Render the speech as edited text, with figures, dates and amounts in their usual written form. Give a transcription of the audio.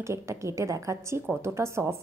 কেকটা কেটে দেখাচ্ছি কতটা সফট।